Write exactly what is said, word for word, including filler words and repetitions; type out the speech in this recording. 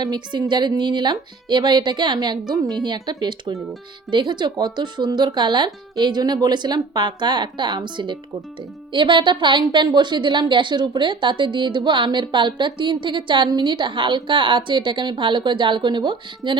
Mixing জারে নিয়ে নিলাম। এবার এটাকে আমি একদম মিহি একটা পেস্ট করে নেব। দেখেছো কত সুন্দর কালার? এই জন্য বলেছিলাম পাকা একটা আম সিলেক্ট করতে। এবার একটা ফ্রাইং প্যান বসিয়ে দিলাম গ্যাসের উপরে, তাতে দিয়ে দেবো আমের পাল্পটা। তিন থেকে চার মিনিট হালকা আছে এটাকে আমি ভালো করে জাল করে নেব, যেন।